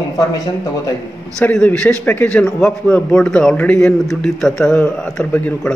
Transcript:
Information ತಗೋತಾ ಇದ್ದೀವಿ. Sir, ಇದು ವಿಶೇಷ ಪ್ಯಾಕೇಜ್ ಏನು ವಕ್ಫ್ ಬೋರ್ಡ್ದು ಆಲ್ರೆಡಿ ಏನು ದುಡ್ಡು ಇತ್ತು, ಅದ್ರ ಬಗ್ಗೆನೂ ಕೂಡ.